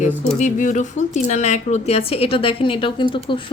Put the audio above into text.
খুবই বিউটিফুল, 3 আনা 1 রতি আছে। এটা দেখেন, এটাও কিন্তু খুব।